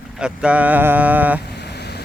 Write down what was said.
At